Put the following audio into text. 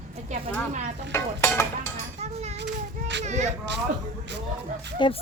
ไปจับอันนี้มาต้องตรวจอะไรบ้างคะ ต้องล้างมือด้วยนะ เรียบร้อยคุณผู้ชม